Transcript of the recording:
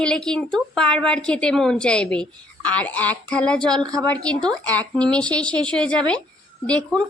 খেলে কিন্তু বারবার খেতে মন চাইবে। আর এক থালা জলখাবার কিন্তু এক নিমেষেই শেষ হয়ে যাবে। দেখুন।